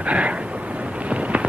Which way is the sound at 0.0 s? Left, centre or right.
Right.